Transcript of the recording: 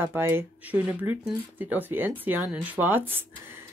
Dabei schöne Blüten, sieht aus wie Enzian in schwarz.